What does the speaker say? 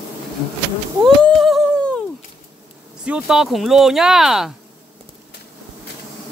Siêu to khổng lồ nhá.